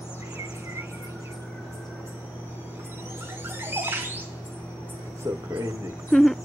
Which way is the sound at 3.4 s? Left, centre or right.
Right.